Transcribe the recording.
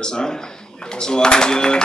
Köszönöm. Szóval, hogy